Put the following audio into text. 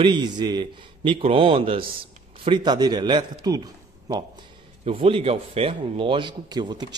Freezer, micro-ondas, fritadeira elétrica, tudo. Ó, eu vou ligar o ferro, lógico que eu vou ter que